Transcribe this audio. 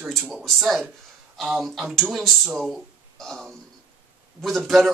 To what was said, I'm doing so with a better